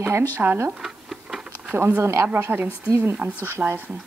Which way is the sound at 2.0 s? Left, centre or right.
Right.